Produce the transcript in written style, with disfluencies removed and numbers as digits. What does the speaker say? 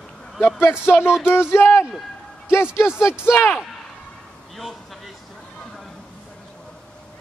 Il n'y a personne au deuxième. Qu'est-ce que c'est que ça?